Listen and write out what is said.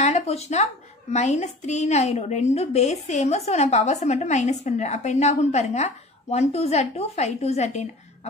மேலே போச்சுன்னா -3ன்னு ஆயிரும். ரெண்டும் base same. So நான் பவர்ஸை மட்டும் மைனஸ் பண்ணுறேன். அப்போ என்ன ஆகும்னு பாருங்கள். 1 2 are 2, 5 2 are 10.